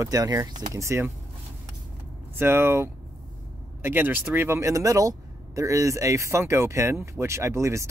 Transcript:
Look down here so you can see them. So again, there's three of them. In the middle, there is a Funko pin, which I believe is